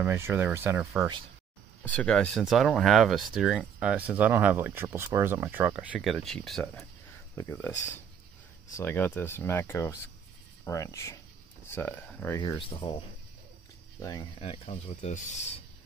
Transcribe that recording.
I made sure they were centered first. So guys, since I don't have a steering, since I don't have like triple squares on my truck, I should get a cheap set. Look at this. So I got this Matco wrench set. Right here is the whole thing, and it comes with this.